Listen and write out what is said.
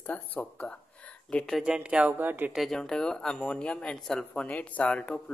का सोप का। डिटर्जेंट क्या होगा? डिटर्जेंट होगा ammonium and sulphonate salt of